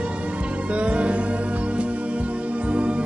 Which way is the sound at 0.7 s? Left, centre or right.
Right.